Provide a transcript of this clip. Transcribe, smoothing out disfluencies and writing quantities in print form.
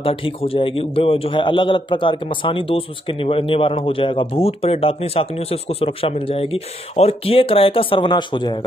ठीक हो जाएगी, जो है अलग अलग प्रकार के मसानी दोष उसके निवारण हो जाएगा, भूत प्रेत डाकनी साकनियों से उसको सुरक्षा मिल जाएगी और किए कराए का सर्वनाश हो जाएगा।